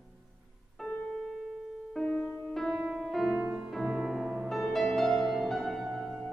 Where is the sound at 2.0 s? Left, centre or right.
Centre.